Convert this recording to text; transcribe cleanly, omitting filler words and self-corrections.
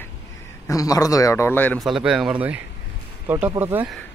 മറന്നുപോയി കേട്ടോ, ഉള്ള കാര്യം സ്ഥലപ്പേര് ഞാൻ മറന്നുപോയി. തൊട്ടപ്പുറത്ത്.